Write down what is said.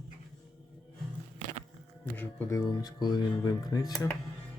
Вже подивимось, коли він вимкнеться.